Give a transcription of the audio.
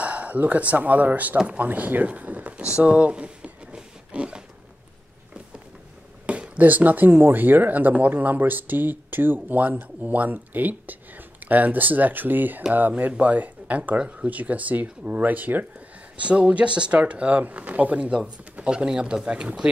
Look at some other stuff on here. So there's nothing more here, and the model number is T2118, and this is actually made by Anker, which you can see right here. So we'll just start opening up the vacuum cleaner.